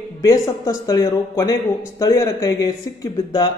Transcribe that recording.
ಬೇಸತ್ತ ಸ್ಥಳೀಯರು ಕೊನೆಗೂ ಸ್ಥಳೀಯರ ಕೈಗೆ ಸಿಕ್ಕಿಬಿದ್ದ.